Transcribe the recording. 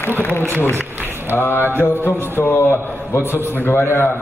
Штука получилась. Дело в том, что, вот, собственно говоря,